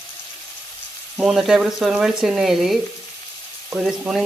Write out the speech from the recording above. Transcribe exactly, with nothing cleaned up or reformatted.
മൂന്ന് table spoon വെളിച്ചെണ്ണയിൽ ഒരു സ്പൂൺ.